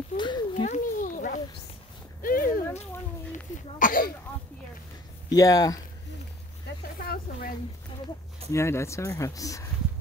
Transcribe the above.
Yummy. Remember when we used to drop off here? Yeah. That's our house already. Yeah, that's our house.